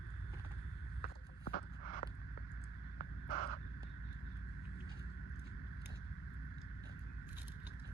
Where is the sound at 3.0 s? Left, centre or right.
Left.